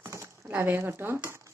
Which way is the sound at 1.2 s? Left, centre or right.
Right.